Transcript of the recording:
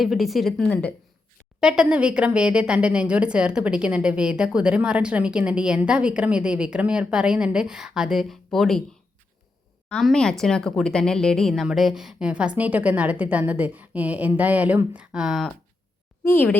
പിടിച്ചിരുത്തുന്നുണ്ട്. പെട്ടെന്ന് വിക്രം വേദയെ തന്റെ നെഞ്ചോട് ചേർത്ത് പിടിക്കുന്നുണ്ട്. വേദ കുതറി മാറാൻ ശ്രമിക്കുന്നുണ്ട്. എന്താ വിക്രം ഇത്? വിക്രം പറയുന്നുണ്ട്, അത് പോടി, അമ്മയും അച്ഛനും ഒക്കെ കൂടി തന്നെ ലേഡി നമ്മുടെ ഫസ്റ്റ് നൈറ്റൊക്കെ നടത്തി തന്നത്. എന്തായാലും നീ ഇവിടെ